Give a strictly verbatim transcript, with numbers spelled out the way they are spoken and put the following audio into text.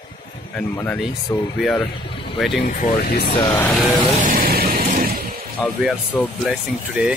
And Manali. So we are waiting for his uh, arrival. Uh, we are so blessing today.